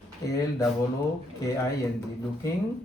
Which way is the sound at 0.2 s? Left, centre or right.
Centre.